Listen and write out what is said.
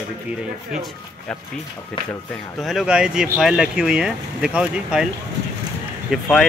अभी पी रही है फिज एफपी और फिर चलते हैं। तो हेलो गाइस, ये फाइल रखी हुई है, दिखाओ जी फाइल। ये फाइल।